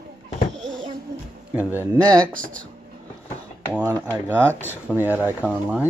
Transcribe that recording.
And the next one I got from the AdIcon line.